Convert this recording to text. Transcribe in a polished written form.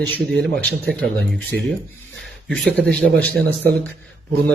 Diyelim, akşam tekrardan yükseliyor. Yüksek ateşle başlayan hastalık burunda.